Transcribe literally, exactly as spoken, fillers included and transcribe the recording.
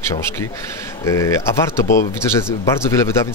Książki. A warto, bo widzę, że bardzo wiele wydawnictw.